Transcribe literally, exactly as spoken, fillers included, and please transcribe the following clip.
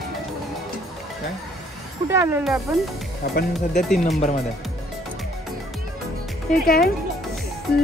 काय? कुठे आलेलो आपण? आपण सध्या तीन नंबरमध्ये. हे काय?